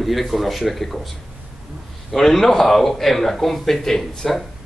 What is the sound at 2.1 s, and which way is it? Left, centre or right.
Speech, centre.